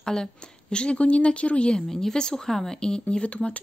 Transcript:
Ale jeżeli go nie nakierujemy, nie wysłuchamy i nie wytłumaczymy,